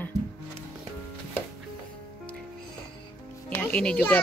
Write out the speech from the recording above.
Yang ini juga.